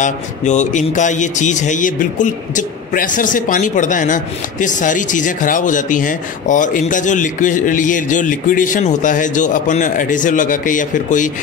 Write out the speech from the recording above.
जो इनका ये चीज़ है, ये बिल्कुल जब प्रेशर से पानी पड़ता है ना तो ये सारी चीज़ें ख़राब हो जाती हैं। और इनका जो लिक्विडेशन होता है, जो अपन एडहेसिव लगा के या फिर कोई